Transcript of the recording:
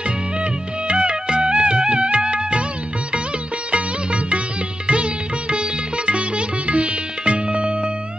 (no speech)